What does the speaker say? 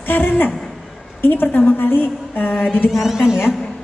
Karena ini pertama kali didengarkan ya.